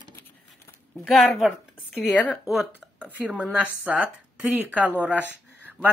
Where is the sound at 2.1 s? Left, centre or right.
Left.